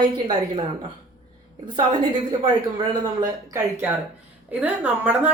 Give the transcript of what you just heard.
ഉണ്ടായിരിക്കണ കണ്ടോ. ഇത് സാധാരണ രീതിയിൽ പഴുക്കുമ്പോഴാണ് നമ്മൾ കഴിക്കാറ്. ഇത് നമ്മുടെ